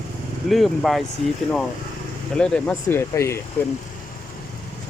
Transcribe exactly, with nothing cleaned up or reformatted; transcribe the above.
ลืมบายศรีพี่น้อง ก็เลยได้มาซื้อให้พระเอกเพิ่น